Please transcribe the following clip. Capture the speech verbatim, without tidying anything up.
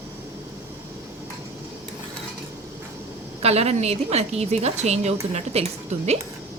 Colour అనేది మనకి ఈజీగా చేంజ్ అవుతున్నట్టు తెలుస్తుంది.